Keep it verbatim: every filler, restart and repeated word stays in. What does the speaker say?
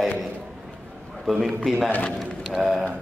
Ini pemimpinan uh,